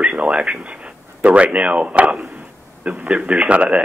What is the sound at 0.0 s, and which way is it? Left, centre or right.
Speech, right.